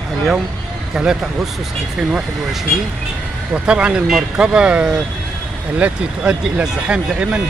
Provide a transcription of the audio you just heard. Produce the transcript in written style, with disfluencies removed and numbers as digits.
اليوم 3 أغسطس 2021، وطبعا المركبة التي تؤدي إلى الزحام دائما.